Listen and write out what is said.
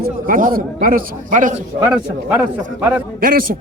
1200, 1200, 1200, 1200, 1200, 1300।